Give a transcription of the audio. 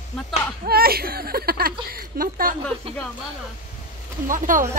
Mab tom. Mab tom. Mob dhau.